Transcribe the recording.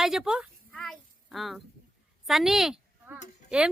Hi చెప్పు. సన్నీ ఏం?